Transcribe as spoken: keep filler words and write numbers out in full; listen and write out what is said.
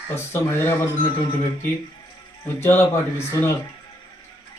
ప్రస్తుతం హైదరాబాద్లో ఉన్నటువంటి వ్యక్తి ముత్యాలపాటి విశ్వనాథ్.